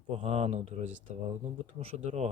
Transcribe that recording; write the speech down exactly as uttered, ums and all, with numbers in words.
Погано в дорозі ставало, ну бо тому що дорога.